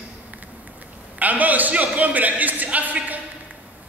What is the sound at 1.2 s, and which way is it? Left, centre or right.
A man's voice, right.